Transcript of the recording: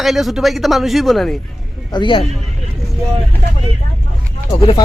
খাইলে ছোট ভাই কিতা মানুষ হইব না নি? এদিকে আয়। ওগুলো।